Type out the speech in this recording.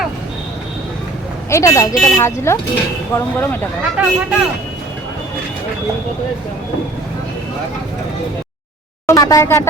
এটা দাও, যেটা ভাজলো গরম গরম, এটা দাও। মাথায় কাটা।